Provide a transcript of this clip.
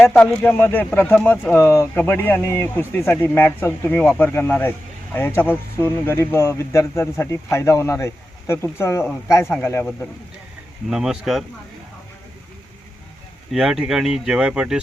या तालुक्यामध्ये प्रथमच कबड्डी आणि कुस्तीसाठी मॅटचा तुम्ही वापर करणार आहेत. याच्यापासून गरीब विद्यार्थ्यांसाठी फायदा होणार आहे, तर तुमचं काय सांगाल याबद्दल? नमस्कार. या ठिकाणी JY Patil.